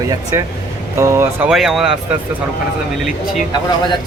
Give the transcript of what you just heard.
হয়ে যাচ্ছে। তো সবাই আমরা আস্তে আস্তে শাহরুখ খানের সাথে মিলে নিচ্ছি। এখন আমরা যাচ্ছি।